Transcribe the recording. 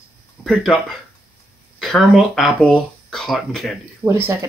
Picked up caramel apple cotton candy. Wait a second.